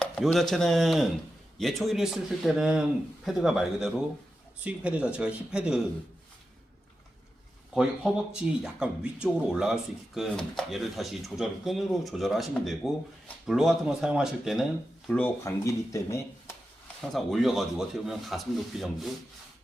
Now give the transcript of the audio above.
요 자체는 예초기를 쓸 때는 패드가 말 그대로 스윙 패드 자체가 힙 패드 거의 허벅지 약간 위쪽으로 올라갈 수 있게끔 얘를 다시 조절 끈으로 조절하시면 되고, blower 같은 거 사용하실 때는 blower 광길이 때문에 항상 올려가지고 어떻게 보면 가슴 높이 정도.